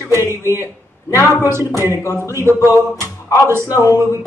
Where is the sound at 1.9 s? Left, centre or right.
Left.